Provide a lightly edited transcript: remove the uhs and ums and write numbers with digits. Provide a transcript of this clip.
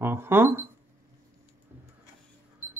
Uh-huh.